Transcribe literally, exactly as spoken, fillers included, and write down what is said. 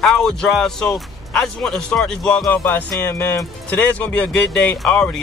Hour drive. So I just want to start this vlog off by saying, man, today is gonna be a good day. I already